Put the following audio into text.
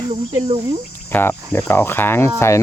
หลุมเป็นหลุม ครับ เดี๋ยวก็เอาค้างใส่